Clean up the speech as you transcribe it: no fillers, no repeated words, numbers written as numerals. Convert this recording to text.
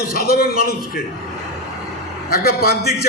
সাধারণ মানুষকে একটা প্রান্তিক।